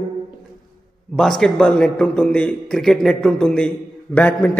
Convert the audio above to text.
Basketball net ఉంటుంది, cricket net ఉంటుంది, badminton.